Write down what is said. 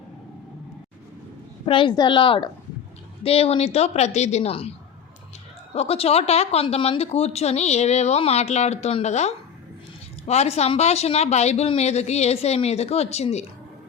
Praise the Lord. దేవునితో ప్రతిదినం. ఒకచోట కొంతమంది కూర్చొని ఏవేవో మాట్లాడుతుండగా వారి సంభాషణ బైబిల్ మీదకి, యేసయ్య మీదకి వచ్చింది.